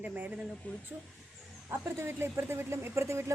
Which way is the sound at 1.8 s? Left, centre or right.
Right.